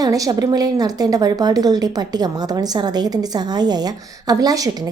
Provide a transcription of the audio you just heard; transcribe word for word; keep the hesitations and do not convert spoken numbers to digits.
ആണ് ശബരിമലയിൽ നടത്തേണ്ട വഴിപാടുകളുടെ പട്ടിക മാധവൻ സാർ അദ്ദേഹത്തിന്റെ സഹായിയായ അഭിലാഷേട്ടന്.